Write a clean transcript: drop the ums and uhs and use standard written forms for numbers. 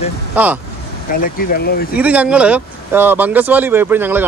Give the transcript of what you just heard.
ആ കലക്കി വെള്ളം. ഇത് ഞങ്ങള് ബംഗസ്വാലി പോയപ്പോഴും ഞങ്ങൾ.